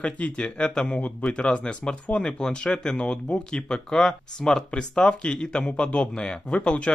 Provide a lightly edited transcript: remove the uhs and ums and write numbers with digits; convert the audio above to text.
Хотите. Это могут быть разные смартфоны, планшеты, ноутбуки, ПК, смарт-приставки и тому подобное. Вы получаете